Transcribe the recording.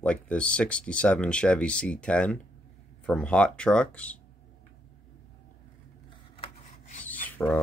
Like this 67 Chevy C10 from Hot Trucks. It's from